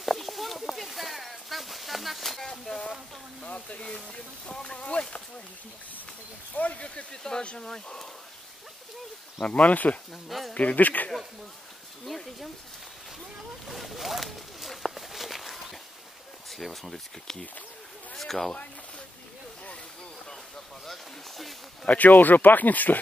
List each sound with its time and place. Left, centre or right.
0.0 s a sound: centre
3.4 s speech: left
6.5 s speech: left
7.1 s speech: centre
9.4 s speech: left
10.2 s speech: centre
10.5 s speech: left
12.1 s speech: centre
13.7 s walk: centre
16.4 s speech: centre
18.1 s speech: centre
20.8 s speech: centre
21.8 s speech: left